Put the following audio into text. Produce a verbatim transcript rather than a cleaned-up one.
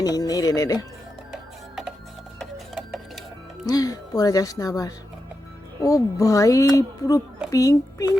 নেড়ে নেড়ে। পরে যাস না আবার। ও ভাই, পুরো পিঙ্ক পিঙ্ক।